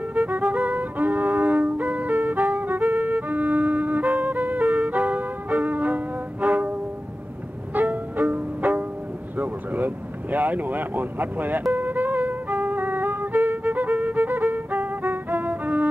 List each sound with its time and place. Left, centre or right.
0.1 s music: right
9.4 s vehicle: right
11.7 s music: right